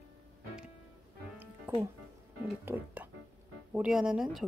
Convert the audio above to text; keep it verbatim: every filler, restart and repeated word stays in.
있고 여기 또 있다. 오리아나는 저기.